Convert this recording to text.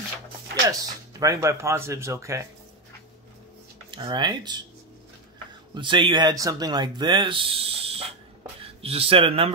Yes, dividing by positive is okay. All right. Let's say you had something like this. There's a set of numbers.